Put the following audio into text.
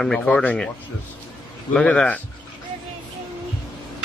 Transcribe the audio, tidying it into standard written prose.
I'm recording it. Watch this. Look at that.